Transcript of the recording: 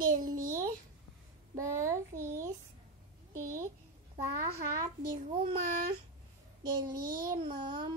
Deli beristirahat di rumah. Deli.